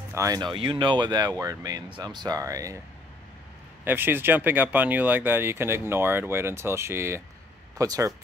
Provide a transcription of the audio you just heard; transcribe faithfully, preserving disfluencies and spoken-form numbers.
I know, you know what that word means. I'm sorry. If she's jumping up on you like that, you can ignore it. Wait until she puts her